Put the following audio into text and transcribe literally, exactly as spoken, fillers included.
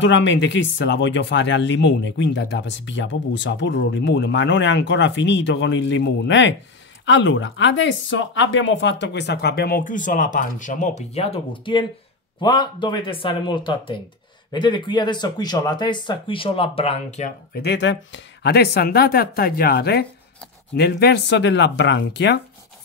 Naturalmente questa la voglio fare al limone, quindi da si piglia proprio sapore lo limone, ma non è ancora finito con il limone, eh? Allora, adesso abbiamo fatto questa qua, abbiamo chiuso la pancia, mo' pigliato curtiel, qua dovete stare molto attenti. Vedete qui adesso qui c'ho la testa, qui c'ho la branchia, vedete? Adesso andate a tagliare nel verso della branchia.